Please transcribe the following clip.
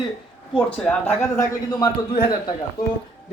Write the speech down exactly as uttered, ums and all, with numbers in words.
পড়ছে, আর ঢাকাতে থাকলে কিন্তু মাত্র দুই হাজার টাকা। তো।